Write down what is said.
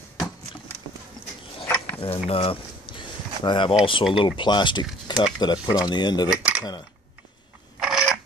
And I have also a little plastic cup that I put on the end of it to kind of